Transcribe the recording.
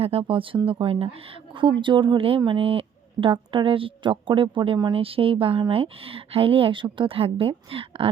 থাকা পছন্দ করে না। খুব জোর হলে মানে ডক্টরের চক্করে পড়ে মানে সেই বাহানায় হাইলি এক সপ্তাহ থাকবে। আর।